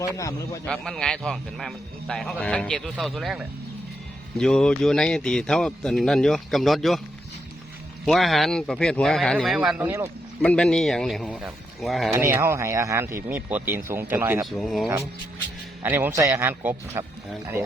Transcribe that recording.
ลอยน้ำหรือว่า ครับมันหงายท้องขึ้นมามันตายเขาก็สังเกตดูเศร้าดูแรงเลย อยู่ในที่เท่านั่นอยู่กำหนดอยู่หัวอาหารประเภทหัวอาหารนี่ ไหมวันตรงนี้ลูก มันเป็นนี่อย่างเนี่ยหัว ครับ หัวอาหาร อันนี้เขาให้อาหารที่มีโปรตีนสูงจะน้อยครับ โปรตีนสูงอ๋อ ครับ อันนี้ผมใส่อาหารกบครับ อาหารกบ อันนี้